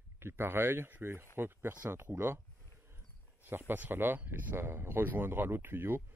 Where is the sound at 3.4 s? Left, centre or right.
Right.